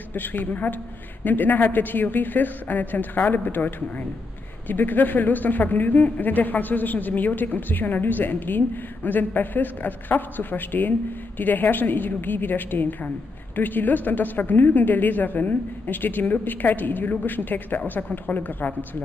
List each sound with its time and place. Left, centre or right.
0.1 s a woman's voice: left